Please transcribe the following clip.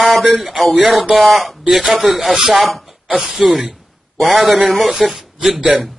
قابل أو يرضى بقتل الشعب السوري، وهذا من المؤسف جدا.